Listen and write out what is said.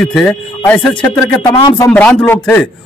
थे, ऐसे क्षेत्र के तमाम संभ्रांत लोग थे।